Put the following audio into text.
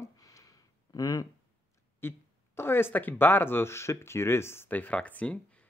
I to jest taki bardzo szybki rys tej frakcji.